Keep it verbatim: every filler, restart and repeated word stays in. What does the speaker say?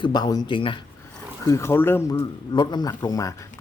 คือเบาจริงๆนะ คือเขาเริ่มลดน้ำหนักลงมา